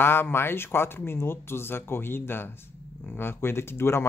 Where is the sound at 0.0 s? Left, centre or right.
Left.